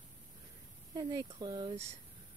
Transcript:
And they close.